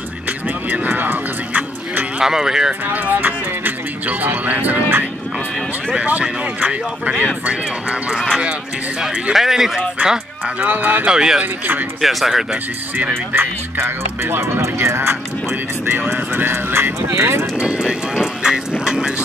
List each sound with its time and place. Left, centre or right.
0.7 s music: right
2.1 s speech: centre
2.9 s speech: right
5.9 s speech: right
8.3 s speech: centre
9.3 s speech: centre
10.4 s speech: right
11.1 s speech: centre
12.0 s speech: centre
13.3 s speech: right
17.6 s vehicle: centre